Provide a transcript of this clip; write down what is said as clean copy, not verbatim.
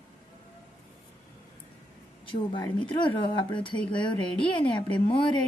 જો બાળમિત્રો, ર આપણો થઈ ગયો રેડી અને આપણે મ રેડી.